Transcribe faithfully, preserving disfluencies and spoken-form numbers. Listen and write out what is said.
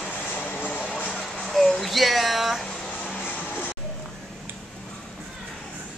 Oh yeah!